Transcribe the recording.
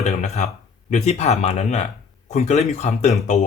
เดิมนะครับโดยที่ผ่านมานั้นน่ะ คุณก็เลยมีความตื่นตัว